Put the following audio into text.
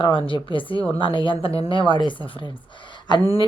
అని చెప్పేసి ఉన్న నెయ్యి అంతా నిన్నే వాడేసా ఫ్రెండ్స్. అన్ని.